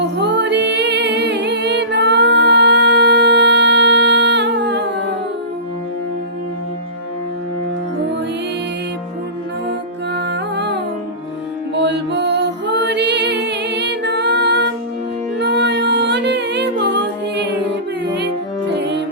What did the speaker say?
হরি নাম হয়ে পূর্ণ কাম, বলবো হরি নাম, নয়নে বহিবে প্রেম।